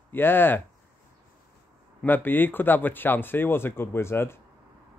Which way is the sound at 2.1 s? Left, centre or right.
Left.